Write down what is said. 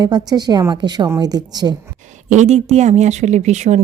পাচ্ছে, সে আমাকে সময় দিচ্ছে। এই দিক দিয়ে আমি আসলে ভীষণ।